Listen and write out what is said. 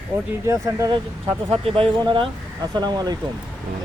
ও TTR সেন্টারের ছাত্রছাত্রী ভাই বোনেরা, আসসালামু আলাইকুম।